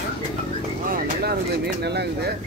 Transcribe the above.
நல்லா இருக்குது மீன், நல்லா இருக்குது.